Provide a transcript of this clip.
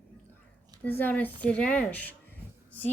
Ти зараз теряєш.